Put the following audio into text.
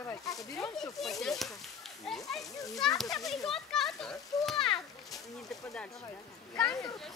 Давайте соберем все в пакет. Завтра придет Кантон. Не да подальше, да?